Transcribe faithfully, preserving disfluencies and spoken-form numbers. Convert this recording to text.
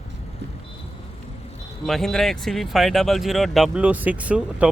Mahindra XUV five double zero W six.